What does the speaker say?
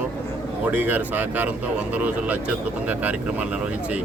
మోడీ గారి సహకారంతో 100 రోజుల్లో అత్యద్భుతంగా కార్యక్రమాలు నిర్వహించి.